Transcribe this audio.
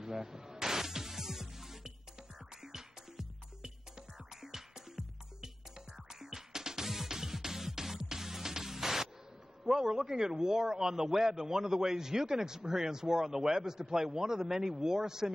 Exactly. Well, we're looking at war on the web, and one of the ways you can experience war on the web is to play one of the many war simulators.